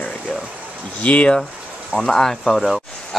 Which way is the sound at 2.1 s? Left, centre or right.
Centre.